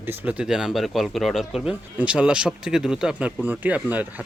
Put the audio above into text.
ডিসপ্লেতে দেওয়া নাম্বারে কল করে অর্ডার করবেন। ইনশাল্লাহ সব থেকে দ্রুত আপনার পণ্যটি আপনার হাতে।